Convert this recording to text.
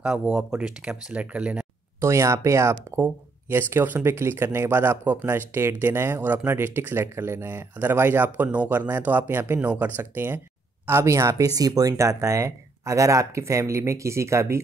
वो आपको डिस्ट्रिक्ट यहाँ पे सिलेक्ट कर लेना है। तो यहाँ पे आपको यस के ऑप्शन पे क्लिक करने के बाद आपको अपना स्टेट देना है और अपना डिस्ट्रिक्ट सेलेक्ट कर लेना है। अदरवाइज आपको नो करना है तो आप यहाँ पे नो कर सकते हैं। अब यहाँ पे सी पॉइंट आता है, अगर आपकी फैमिली में किसी का भी